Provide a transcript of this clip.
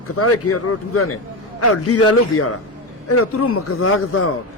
ကစားတဲ့ game ကတော်တော်ထူးဆန်းတယ်။အဲ့တော့ leader လုပ်ပေးရတာ။အဲ့တော့သူတို့မကစားကစားအောင်။